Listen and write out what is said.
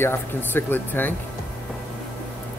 African cichlid tank.